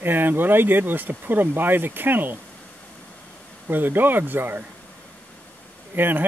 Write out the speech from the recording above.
And what I did was to put them by the kennel where the dogs are. And I